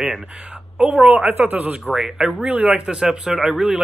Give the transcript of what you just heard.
In. Overall, I thought this was great. I really liked this episode. I really